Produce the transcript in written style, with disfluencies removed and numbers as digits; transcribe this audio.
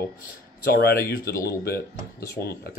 It's all right. I used it a little bit. This one, I think.